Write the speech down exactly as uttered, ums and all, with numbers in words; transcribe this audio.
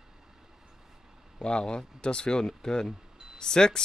Wow, that does feel good. Six.